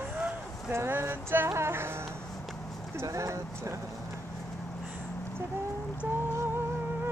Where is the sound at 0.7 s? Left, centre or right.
Right.